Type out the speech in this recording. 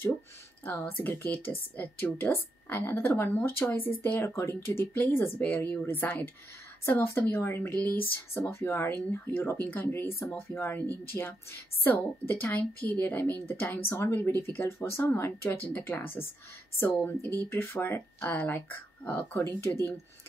To segregate tutors. And another one more choice is there according to the places where you reside. Some of them you are in Middle East, some of you are in European countries, some of you are in India. So the time period, I mean the time zone will be difficult for someone to attend the classes. So we prefer according to the